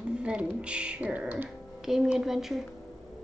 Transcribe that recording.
Adventure. Gaming adventure.